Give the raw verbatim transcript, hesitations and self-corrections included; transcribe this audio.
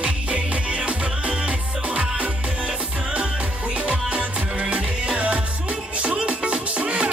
D J, let it run. It's so hot under the sun. We wanna turn it up.